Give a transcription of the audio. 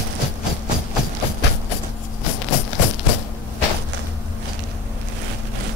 (no speech)